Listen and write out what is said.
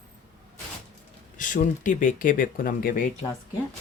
ಶುಂಠಿ ಬೇಕೇ ಬೇಕು ನಮಗೆ ವೆಯ್ಟ್ ಲಾಸ್ಗೆ.